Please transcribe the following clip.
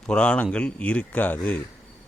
புராணங்கள் இருக்காது.